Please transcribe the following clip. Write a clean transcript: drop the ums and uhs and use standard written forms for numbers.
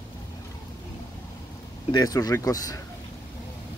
De estos ricos.